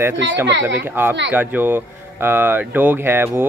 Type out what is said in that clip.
है तो इसका मतलब है कि आपका जो डॉग है वो।